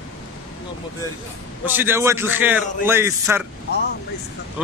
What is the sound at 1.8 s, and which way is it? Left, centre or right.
A man's voice, centre.